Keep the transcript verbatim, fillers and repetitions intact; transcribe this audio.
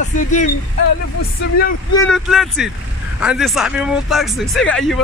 سيدي ألف وستمية واثنين وثلاثين. عندي صاحبي مول طاكسي سير أيوب.